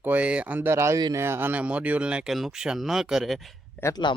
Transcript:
કોઈ અંદર આવીને આને મોડ્યુલને કે નુકસાન ન કરે એટલા.